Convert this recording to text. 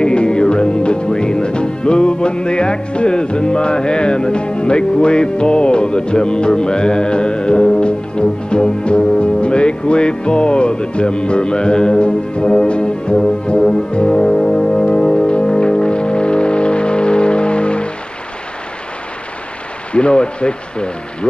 You're in between. Move when the axe is in my hand. Make way for the timberman. Make way for the timberman. You know, it takes a